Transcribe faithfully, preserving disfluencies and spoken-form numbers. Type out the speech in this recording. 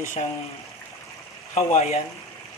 Siyang Hawaiian.